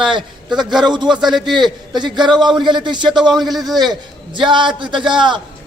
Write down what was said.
आहे. त्याचं घरं उद्ध्वस्त झाले, ते त्याची घरं वाहून गेले, ते शेतं वाहून गेले, ते ज्या त्याच्या.